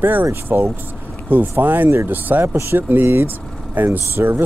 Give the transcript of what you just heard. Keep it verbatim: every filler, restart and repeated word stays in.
Disparage folks who find their discipleship needs and service.